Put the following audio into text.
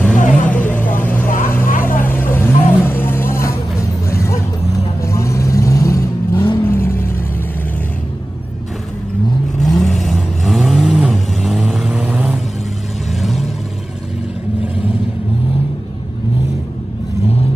He was on the block. I thought he was pulling the other one. Obviously, he was pushing the other one.